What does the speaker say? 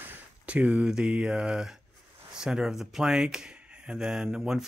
to the center of the plank, and then 1